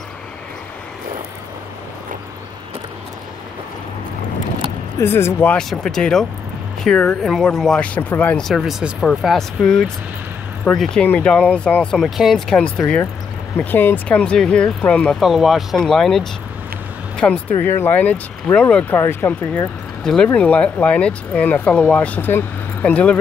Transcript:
This is Washington Potato here in Warden, Washington, providing services for fast foods, Burger King, McDonald's, and also McCain's comes through here. McCain's comes through here from Othello, Washington. Lineage comes through here. Lineage railroad cars come through here, delivering Lineage in Othello, Washington, and delivering.